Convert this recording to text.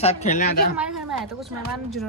साथ खेलने आता। हमारे घर में आया था कुछ मेहमान।